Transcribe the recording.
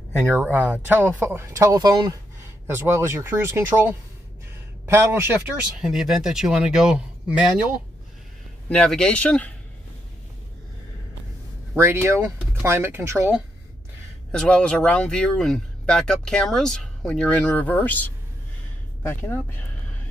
And your telephone, as well as your cruise control. Paddle shifters in the event that you want to go manual. Navigation, radio, climate control, as well as a round view and backup cameras when you're in reverse. Backing up.